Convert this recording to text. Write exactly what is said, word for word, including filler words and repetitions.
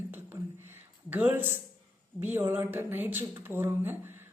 Click பண்ணுங்கள். Girls be alerted, night shift போகிறவங்க.